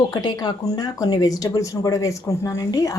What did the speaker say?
ఒక్కటే కాకుండా కొన్ని వెజిటబుల్స్ను కూడా వేసుకుంటున్నానండి.